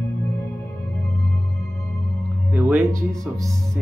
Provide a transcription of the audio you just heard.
The wages of sin.